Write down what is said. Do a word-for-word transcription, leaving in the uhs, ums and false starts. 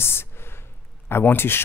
I want to show.